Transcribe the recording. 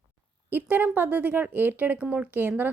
ഇത്തരം പദ്ധതികൾ ഏറ്റെടുക്കുമ്പോൾ കേന്ദ്ര